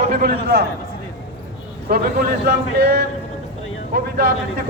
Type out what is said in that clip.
রফিকুল ইসলাম, রফিকুল ইসলামকে কবিতা আবৃত্তি।